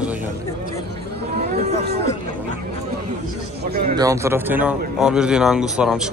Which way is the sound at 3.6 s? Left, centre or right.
Right.